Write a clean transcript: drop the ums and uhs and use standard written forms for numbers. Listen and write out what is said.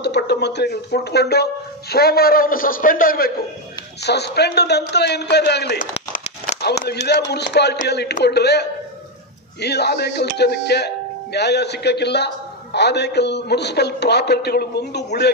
ಸಂಬಂಧಪಟ್ಟ ಮಂತ್ರಿಗಳು ಕೊಟ್ಕೊಂಡು ಸೋಮವಾರ ಅವನು ಸಸ್ಪೆಂಡ್ ಆಗಬೇಕು. ಸಸ್ಪೆಂಡ್ ನಂತರ ಎನ್ಕ್ವೈರಿ ಆಗಲಿ. ಅವನು ಇದೇ ಮುನ್ಸಿಪಾಲಿಟಿಯಲ್ಲಿ ಇಟ್ಕೊಂಡ್ರೆ ಈ ಆನೇಕಲ್ ಜನಕ್ಕೆ ನ್ಯಾಯ ಸಿಕ್ಕಕ್ಕಿಲ್ಲ. ಆನೇಕಲ್ ಮುನ್ಸಿಪಲ್ ಪ್ರಾಪರ್ಟಿಗಳು ಮುಂದೆ ಉಳಿಯ.